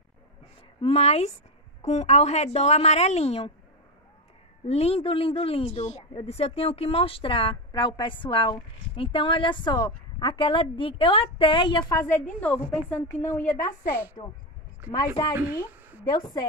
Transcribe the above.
Mas com ao redor amarelinho. Lindo, lindo, lindo. Eu disse, eu tenho que mostrar para o pessoal. Então, olha só, aquela dica. Eu até ia fazer de novo, pensando que não ia dar certo. Mas aí, deu certo.